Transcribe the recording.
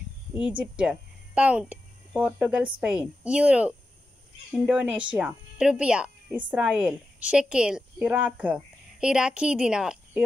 Egypt. Pound. Portugal, Spain. Euro. Indonesia. Rupiah. Israel. Shekel. Iraq. Iraqi dinar.